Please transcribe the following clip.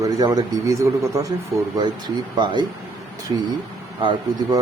পারি যে আমাদের DB is equal কত আসে? 4 by 3 pi 3 r to the power.